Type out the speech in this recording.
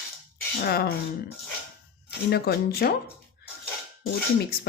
இன்னும் கொஞ்சம் ஊற்றி மிக்ஸ்.